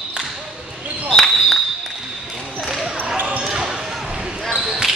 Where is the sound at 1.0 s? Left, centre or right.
Centre.